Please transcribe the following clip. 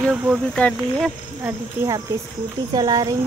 वो भी कर दी है। अदिति यहाँ पे स्कूटी चला रही।